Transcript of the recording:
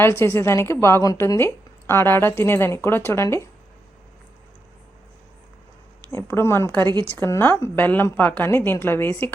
చేసేదానికి బాగుంటుంది, ఆడాడ తినేదానికి కూడా. చూడండి, ఇప్పుడు మనం కరిగించుకున్న బెల్లం పాకాన్ని దీంట్లో వేసి.